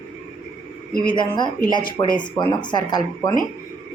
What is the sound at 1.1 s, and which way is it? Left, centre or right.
A woman's voice, centre.